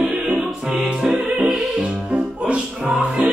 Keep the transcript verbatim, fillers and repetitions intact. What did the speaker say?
Und tätig und sprach.